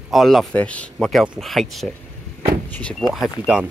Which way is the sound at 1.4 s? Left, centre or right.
Centre.